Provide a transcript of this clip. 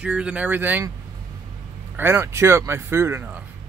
And everything, I don't chew up my food enough.